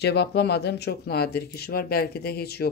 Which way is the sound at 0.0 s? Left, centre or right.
Left.